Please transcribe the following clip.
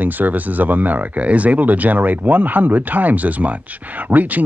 Services of America is able to generate 100 times as much, reaching